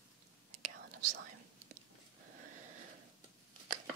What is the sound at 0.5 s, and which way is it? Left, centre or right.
Whispering, right.